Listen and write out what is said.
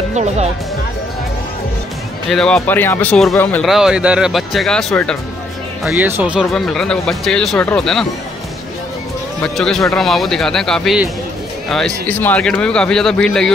थोड़ा सा आओ। ये देखो अपर यहाँ पे 100 रुपये में मिल रहा है और इधर बच्चे का स्वेटर, अब ये 100-100 रुपये मिल रहा है। देखो बच्चे के जो स्वेटर होते हैं ना, बच्चों के स्वेटर हम आपको दिखाते हैं। काफ़ी इस मार्केट में भी काफ़ी ज़्यादा भीड़ लगी।